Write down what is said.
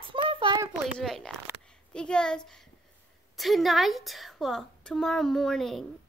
That's my fireplace right now because tonight, well, tomorrow morning,